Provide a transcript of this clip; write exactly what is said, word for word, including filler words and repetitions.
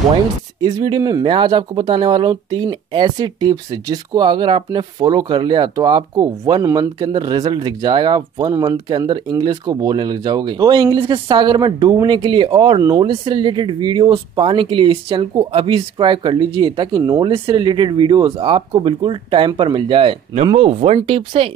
Points. इस video में मैं आज आपको बताने वाला हूँ तीन ऐसी टिप्स जिसको अगर आपने फॉलो कर लिया तो आपको वन मंथ के अंदर रिजल्ट दिख जाएगा। आप वन मंथ के अंदर इंग्लिश को बोलने लग जाओगे। तो इंग्लिश के सागर में डूबने के लिए और नॉलेज से रिलेटेड वीडियोस पाने के लिए इस चैनल को अभी सब्सक्राइब कर लीजिए ताकि नॉलेज से रिलेटेड वीडियोस आपको बिल्कुल टाइम पर मिल जाए। Number one tips है।